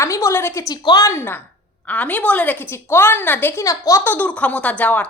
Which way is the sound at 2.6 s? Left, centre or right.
Left.